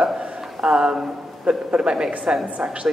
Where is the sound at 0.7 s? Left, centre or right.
Right.